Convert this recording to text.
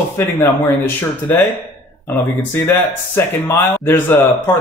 Fitting that I'm wearing this shirt today. I don't know if you can see that. Second Mile. There's a part